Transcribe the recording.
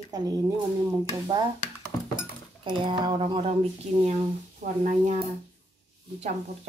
Kali ini Umi mau coba kayak orang-orang bikin yang warnanya dicampur.